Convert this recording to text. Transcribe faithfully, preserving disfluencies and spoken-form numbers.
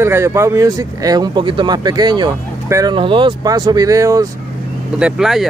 El Gallo Pau Music es un poquito más pequeño, pero en los dos paso videos de playa.